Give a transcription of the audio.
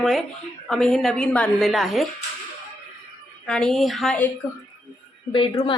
आम्ही हे नवीन बांधलेलं आहे. आणि हा एक बेडरूम.